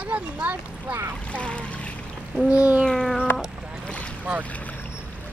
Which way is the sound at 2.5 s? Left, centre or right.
Right.